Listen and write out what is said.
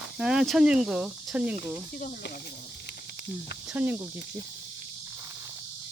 응, 천인국, 천인국. 피가 흘러가지고. 응, 천인국이지.